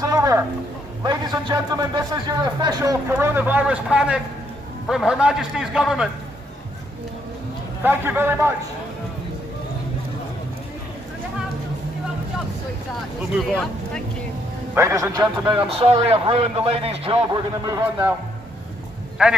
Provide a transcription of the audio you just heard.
Over. Ladies and gentlemen, this is your official coronavirus panic from Her Majesty's government. Thank you very much. You have to do our job, sweetheart. We'll move on. Thank you. Ladies and gentlemen, I'm sorry I've ruined the lady's job. We're going to move on now.